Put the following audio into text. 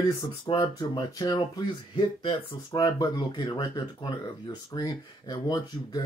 Subscribe to my channel. Please hit that subscribe button located right there at the corner of your screen. And once you've done